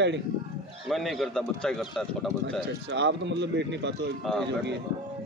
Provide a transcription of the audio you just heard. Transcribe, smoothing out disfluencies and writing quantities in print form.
मैं नहीं करता, बच्चा ही करता है, छोटा बच्चा है। अच्छा, आप तो मतलब बैठ नहीं पाते हो? हाँ, बैठ नहीं।